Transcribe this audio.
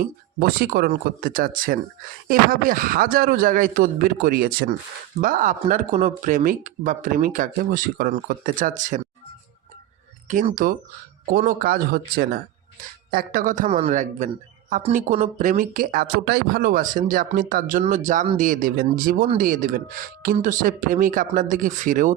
বশীকরণ করতে চাচ্ছেন, এভাবে হাজারো জায়গায় তদবির করিয়েছেন বা আপনার কোনো প্রেমিক বা প্রেমিকাকে বশীকরণ করতে চাচ্ছেন, কিন্তু কোনো কাজ হচ্ছে না। একটা কথা মনে রাখবেন, আপনি কোনো প্রেমিককে এতটাই ভালোবাসেন যে আপনি তার জন্য জান দিয়ে দেবেন, জীবন দিয়ে দেবেন, কিন্তু সে প্রেমিক আপনার দিকে ফিরেও।